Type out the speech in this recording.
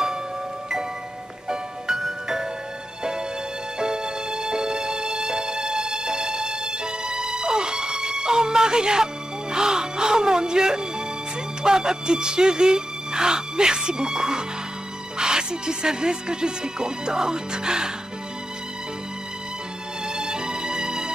Oh, Maria! Oh, mon Dieu! C'est toi, ma petite chérie! Oh, merci beaucoup. Oh, si tu savais ce que je suis contente.